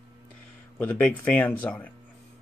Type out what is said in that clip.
With the big fins on it.